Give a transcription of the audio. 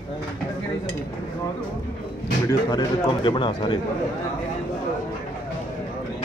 ویڈیو سارے تے گھم کے بنا سارے۔